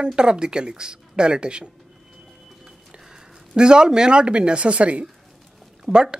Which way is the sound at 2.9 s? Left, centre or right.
Centre.